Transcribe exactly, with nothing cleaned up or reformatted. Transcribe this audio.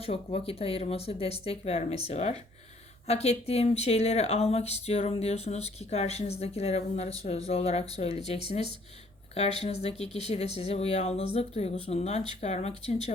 Çok vakit ayırması, destek vermesi var. Hak ettiğim şeyleri almak istiyorum diyorsunuz ki karşınızdakilere bunları sözlü olarak söyleyeceksiniz. Karşınızdaki kişi de sizi bu yalnızlık duygusundan çıkarmak için çaba.